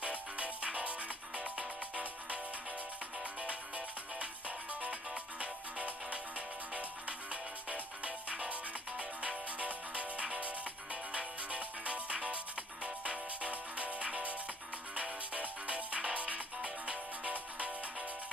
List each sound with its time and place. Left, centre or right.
0.0 s music: right
3.4 s music: right